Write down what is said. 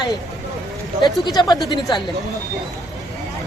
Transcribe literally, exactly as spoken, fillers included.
आहे, ते चुकीच्या पद्धतीने चाललंय.